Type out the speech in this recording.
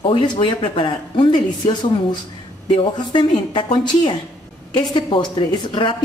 Hoy les voy a preparar un delicioso mousse de hojas de menta con chía. Este postre es rápido.